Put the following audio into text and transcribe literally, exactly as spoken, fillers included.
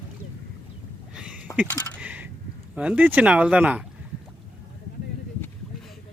வந்துச்சுண்ணா, அவ்வளோதானா?